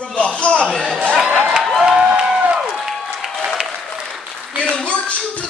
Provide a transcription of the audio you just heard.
From The Hobbit. It alerts you to